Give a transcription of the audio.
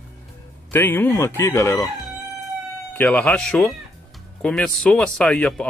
Tem uma aqui, galera, ó, que ela rachou, começou a sair a